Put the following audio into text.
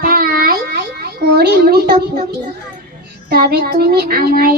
তাই করি লুটোপুটি, তবে তুমি আমায়।